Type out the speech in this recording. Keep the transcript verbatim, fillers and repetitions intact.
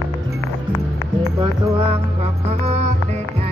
ที่บ่ตวงก็ขอในใจ